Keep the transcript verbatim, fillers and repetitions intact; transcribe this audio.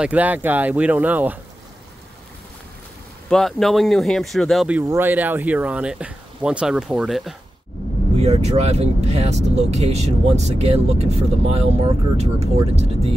Like that guy, we don't know. But knowing New Hampshire, they'll be right out here on it once I report it. We are driving past the location once again, looking for the mile marker to report it to the D.